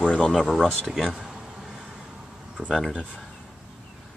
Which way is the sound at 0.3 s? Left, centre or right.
Centre.